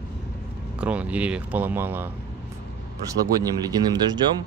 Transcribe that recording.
Кроны деревьев поломала прошлогодним ледяным дождем.